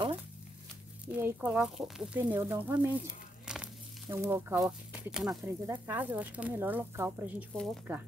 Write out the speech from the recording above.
E aí coloco o pneu novamente. É um local aqui que fica na frente da casa, eu acho que é o melhor local pra gente colocar.